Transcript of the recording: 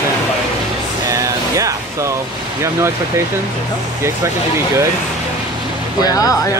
And yeah, so you have no expectations? You expect it to be good? Yeah, I